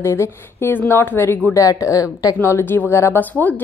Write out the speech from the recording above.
दे दें। He is not very good at technology वगैरह, बस वो।